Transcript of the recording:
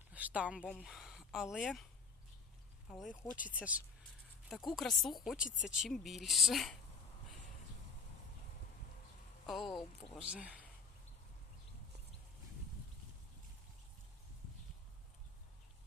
Штамбом. Але хочеться ж, таку красу хочеться чим більше. О, Боже.